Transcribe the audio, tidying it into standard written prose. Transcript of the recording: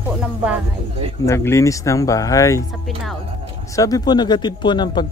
Po ng bahay. Naglinis ng bahay. Sa Pinaod. Sabi po nagatid po ng